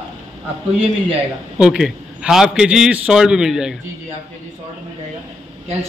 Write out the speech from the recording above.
आपको ये मिल जाएगा। Okay, half KG salt भी मिल जाएगा। जी, half KG salt मिल जाएगा। कैल्शियम।